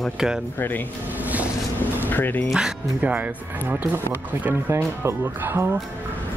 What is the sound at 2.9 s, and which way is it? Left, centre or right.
Speech, right.